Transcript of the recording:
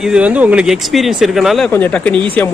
இது வந்து உங்களுக்கு எக்ஸ்பீரியன்ஸ் இருக்கனால கொஞ்சம் டக்குன்னு ஈஸியாக.